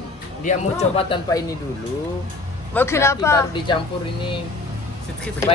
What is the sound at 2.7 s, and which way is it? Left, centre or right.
Speech, centre.